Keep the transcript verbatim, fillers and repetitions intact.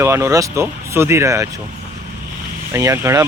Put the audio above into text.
જવાનો રસ્તો શોધી રહ્યા છો. અહીંયા ઘણા.